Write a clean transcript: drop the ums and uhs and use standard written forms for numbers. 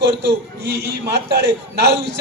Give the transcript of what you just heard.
కోరుతూ ఈ మాట్లాడే నాలుగు విషయాలు.